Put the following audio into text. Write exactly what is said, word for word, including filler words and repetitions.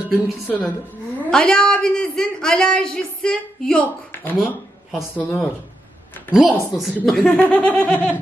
Benimki söyledi. Ali abinizin alerjisi yok. Ama hastalığı var. Ruh hastasıyım ben.